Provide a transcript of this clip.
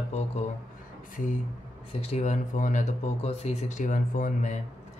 Poco C61 phone है, तो Poco C61 phone में।